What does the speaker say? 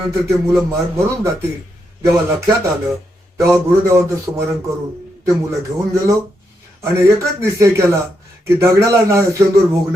नंतर ते मुलं मरून जातील. जेव्हा लक्षात आलं तेव्हा गुरुदेवांचं स्मरण करून ते मुलं घेऊन गेलो आणि एकच निश्चय केला की दगडाला ना शेंदूर भोगणं.